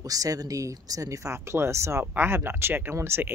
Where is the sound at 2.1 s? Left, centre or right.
Right.